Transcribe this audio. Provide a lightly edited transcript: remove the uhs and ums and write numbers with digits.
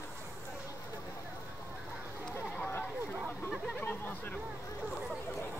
共存してる。